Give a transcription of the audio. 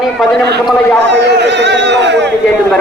10 నిమిషముల 55 సెకండ్లలో పూర్తి చేయడం.